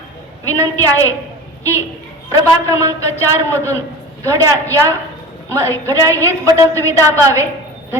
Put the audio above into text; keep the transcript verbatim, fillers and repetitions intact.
विनंती आहे की प्रभाग क्रमांक चार मधून घड्याळ या म- घड्याळ हेच बटन तुम्ही दाबावे.